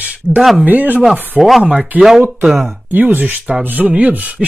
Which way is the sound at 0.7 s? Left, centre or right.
Right.